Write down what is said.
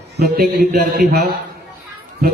प्रत्येक विद्यार्थी हा.